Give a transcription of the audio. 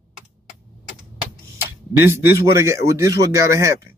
This what gotta happen.